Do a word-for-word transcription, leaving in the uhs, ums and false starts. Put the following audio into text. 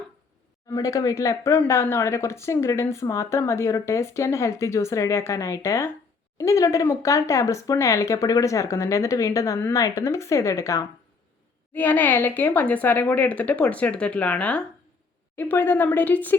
നമ്മുടെയൊക്കെ വീട്ടിൽ എപ്പോഴും ഉണ്ടാകുന്ന വളരെ കുറച്ച് ഇൻഗ്രീഡിയൻസ് മാത്രം മതി ഒരു tasty and healthy juice റെഡിയാക്കാനായിട്ട്. ഇനി ഇതിലോട്ടൊരു മുക്കാൽ ടേബിൾ സ്പൂൺ ഏലക്കപ്പൊടി കൂടി ചേർക്കുന്നുണ്ട്. എന്നിട്ട് വീണ്ടും നന്നായിട്ടൊന്ന് മിക്സ് ചെയ്തെടുക്കാം. ഇത് ഞാൻ ഏലക്കയും പഞ്ചസാരയും കൂടി എടുത്തിട്ട് പൊടിച്ചെടുത്തിട്ടുള്ളതാണ്. ഇപ്പോഴത്തെ നമ്മുടെ രുചി.